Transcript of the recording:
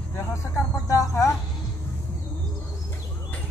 দেখো কারবারটা, হ্যাঁ।